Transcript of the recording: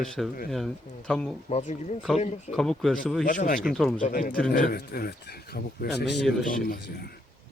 Yani tam Macun gibi mi süreyim yoksa? kabuk verse bu hiçbir sıkıntı olmayacak. İttirince Evet. Kabuk verse hemen yerleşecek. sıkıntı olmaz yani.